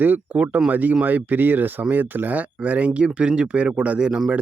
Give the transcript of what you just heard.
கூட்டம் அதிகமாகி பிரியிற சமயத்தில் வேறு எங்கேயும் பிரிஞ்சு போயிடக்கூடாது, நம்ம.